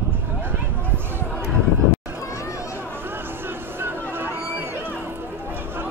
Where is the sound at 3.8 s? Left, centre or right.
Right.